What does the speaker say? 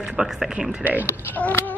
Books that came today.